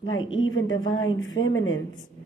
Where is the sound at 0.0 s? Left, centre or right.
Left.